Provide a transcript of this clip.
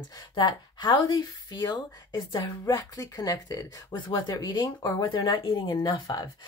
that how they feel is directly connected with what they're eating or what they're not eating enough of.